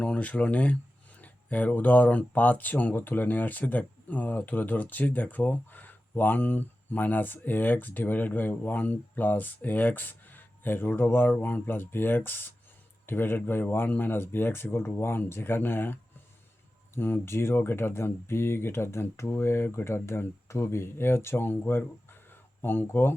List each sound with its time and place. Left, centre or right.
0.0 s speech: centre; by 23.1 s left